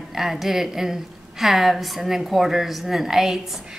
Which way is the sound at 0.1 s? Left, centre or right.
Centre.